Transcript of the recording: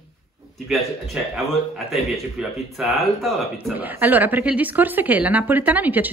Ti piace, cioè, a te piace più la pizza alta o la pizza bassa? Allora, perché il discorso è che la napoletana mi piace.